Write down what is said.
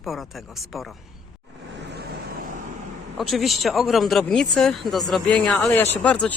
Sporo tego, sporo. Oczywiście ogrom drobnicy do zrobienia, ale ja się bardzo